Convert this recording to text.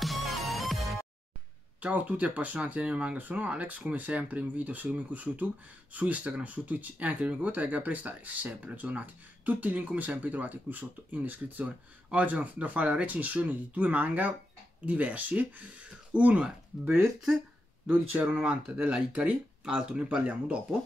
Ciao a tutti appassionati di anime manga, sono Alex, come sempre invito a seguirmi qui su YouTube, su Instagram, su Twitch e anche nel mio Telegram per stare sempre aggiornati. Tutti i link come sempre li trovate qui sotto in descrizione. Oggi andrò a fare la recensione di due manga diversi. Uno è Breath, 12,90 € della Hikari, l'altro ne parliamo dopo.